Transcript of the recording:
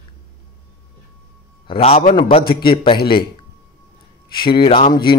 रावण वध के पहले श्री राम जी।